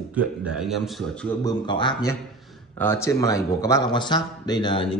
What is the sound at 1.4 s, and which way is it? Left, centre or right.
A man's voice, centre.